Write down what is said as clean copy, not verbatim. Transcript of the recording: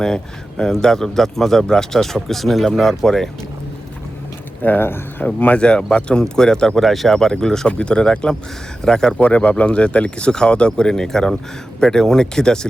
দাঁত মাজা ব্রাশ টাশ সব কিছু নিলাম। নেওয়ার পরে মাজা বাথরুম করে তারপরে এসে আবার এগুলো সব ভিতরে রাখলাম। রাখার পরে ভাবলাম যে তাহলে কিছু খাওয়া দাওয়া করে নিই, কারণ পেটে অনেক খিদা ছিল।